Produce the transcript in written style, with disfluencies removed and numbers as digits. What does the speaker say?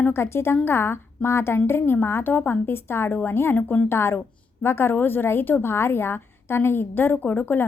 ఖచ్చితంగా మా తండ్రిని మాతో పంపిస్తాడు అని అనుకుంటారు. ఒకరోజు రైతు భార్య తన ఇద్దరు కొడుకులను.